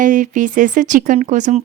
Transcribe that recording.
Pieces chicken కోసం.